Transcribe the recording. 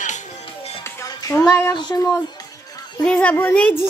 On a largement les abonnés.